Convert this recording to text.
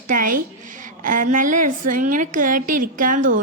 ഇഷ്ടമായി. നല്ല രസം, ഇങ്ങനെ കേട്ടിരിക്കാൻ തോന്നും.